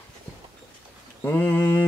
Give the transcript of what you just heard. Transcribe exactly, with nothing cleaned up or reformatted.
Mm.